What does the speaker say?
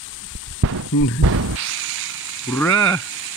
Ура!